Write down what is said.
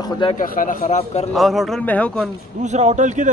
खुदा का खाना खराब कर लो। और होटल में है कौन? दूसरा होटल किधर?